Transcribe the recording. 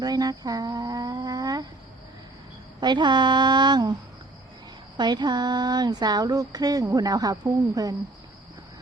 ด้วยนะคะ ไฟทอง ไฟทอง สาวลูกครึ่งคุณเอาค่ะพุ่งเพิ่น